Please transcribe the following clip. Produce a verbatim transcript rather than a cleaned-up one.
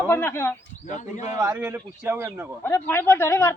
કરી નાખ્યો. ચતુરભાઈ વાર્યું એટલે પૂછી આવું એમને કહો. અરે પાણી પર ઢરે.